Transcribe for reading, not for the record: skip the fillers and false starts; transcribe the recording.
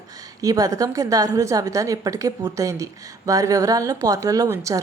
ఈ పథకం కింద అర్హుల జాబితాను ఇప్పటికే పూర్తయింది. వారి వివరాలను పోర్టల్లో ఉంచారు.